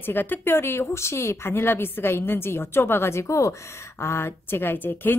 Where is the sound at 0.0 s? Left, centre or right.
Left.